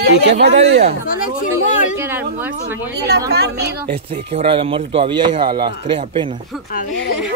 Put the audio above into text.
¿Y qué faltaría? Solo el chimol. Que era almuerzo, imagínate, no han comido. Este, ¿qué hora de almuerzo todavía, hija? A las 3 apenas. A ver.